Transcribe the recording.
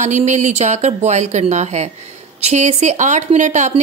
पानी में ले जाकर बॉयल करना है। 6 से 8 मिनट आपने।